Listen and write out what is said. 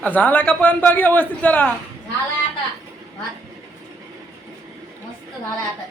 झाला का पण बघ व्यवस्थित जरा. झालाय आता भात, मस्त झालाय आता.